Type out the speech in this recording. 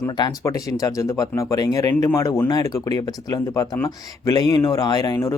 Transportation charge வந்து பார்த்தோம்னா குறையுங்க. ரெண்டு மாடு ஒன்றா எடுக்கக்கூடிய பட்சத்தில் வந்து பார்த்தோம்னா விலையும் இன்னும் ஒரு 1500.